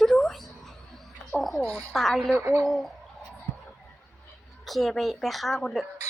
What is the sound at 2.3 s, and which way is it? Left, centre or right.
Speech, right.